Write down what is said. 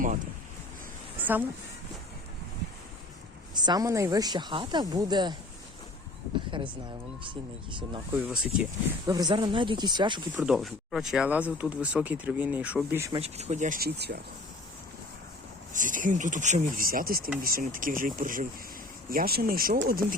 Мати. Сама найвища хата буде. А хер знаю, вони всі на якійсь однаковій висоті. Добре, зараз найду якийсь цвяшок і продовжимо. Коротше, я лазив тут в високій траві, знайшов більш-менш підходящий цвях. Звідки він тут взагалі міг взятись, тим більше не такий вже й поржавий. Я ще знайшов один.